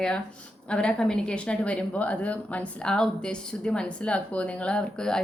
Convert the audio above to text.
അവർ ആ കമ്മ്യൂണിക്കേഷനായിട്ട് വരുമ്പോൾ അത് ആ ഉദ്ദേശശുദ്ധി മനസ്സിലാക്കുമോ, നിങ്ങൾ അവർക്ക്.